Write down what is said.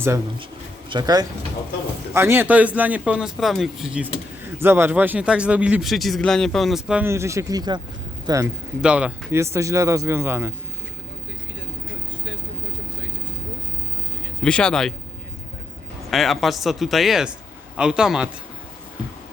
Z zewnątrz. Czekaj. Automat jest. A nie, to jest dla niepełnosprawnych przycisk. Zobacz, właśnie tak zrobili przycisk dla niepełnosprawnych, że się klika ten. Dobra, jest to źle rozwiązane. Czy to jest ten pociąg, co jedzie przez Łódź? Wysiadaj. Ej, a patrz, co tutaj jest. Automat.